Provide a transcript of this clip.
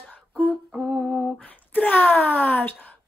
Cucú, tras.